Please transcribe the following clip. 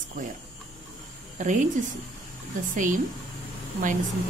Square. Range is the same, minus.